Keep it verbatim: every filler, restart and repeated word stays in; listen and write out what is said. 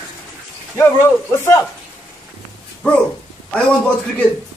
Yo, bro, what's up? Bro, I want to watch cricket.